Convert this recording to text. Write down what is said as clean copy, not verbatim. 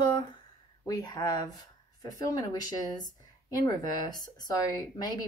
We have fulfillment of wishes in reverse. So maybe